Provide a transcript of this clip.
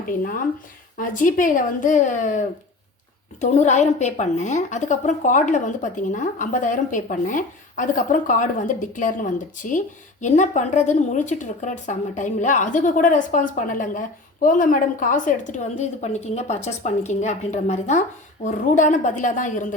அப்படின்னா ஜிபேயில் வந்து 90,000 பே பண்ணேன். அதுக்கப்புறம் கார்டில் வந்து பார்த்திங்கன்னா 50,000 பே பண்ணேன். அதுக்கப்புறம் கார்டு வந்து டிக்ளேர்னு வந்துடுச்சு. என்ன பண்ணுறதுன்னு முழிச்சிட்டு இருக்கிற டைமில் அதுக்கு கூட ரெஸ்பான்ஸ் பண்ணலைங்க. போங்க மேடம், காசு எடுத்துகிட்டு வந்து இது பண்ணிக்கிங்க, பர்ச்சேஸ் பண்ணிக்கிங்க அப்படின்ற மாதிரி தான் ஒரு ரூடான பதிலாக தான் இருந்தது.